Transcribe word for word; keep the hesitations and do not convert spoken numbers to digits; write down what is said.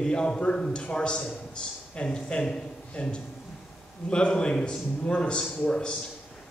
The Albertan tar sands and, and, and leveling this enormous forest.